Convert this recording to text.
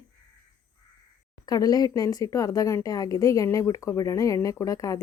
ಕಡಲೆ ಹಿಟ್ಟು ನೆನೆಸಿಟ್ಟು ಅರ್ಧ ಗಂಟೆ ಆಗಿದೆ. ಈಗ ಎಣ್ಣೆ ಬಿಟ್ಕೊಬಿಡೋಣ. ಎಣ್ಣೆ ಕೂಡ ಕಾದಿ.